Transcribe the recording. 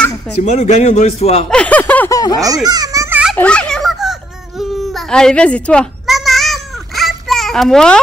C'est moi le gagnant dans l'histoire. Bah oui. Allez, vas-y, toi. Maman, à moi.